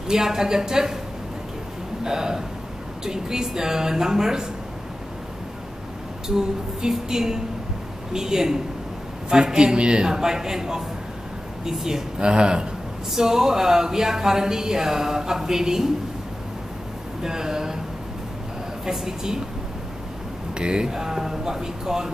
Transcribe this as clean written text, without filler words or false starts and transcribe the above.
We are targeted to increase the numbers to 15 million by 15 million. By end of this year. So we are currently upgrading the facility, what we call.